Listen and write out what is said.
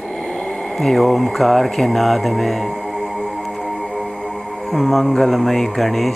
ये ओमकार के नाद में मंगलमय गणेश।